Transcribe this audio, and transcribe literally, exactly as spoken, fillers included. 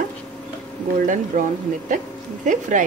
Golden brown होने तक इसे फ्राई।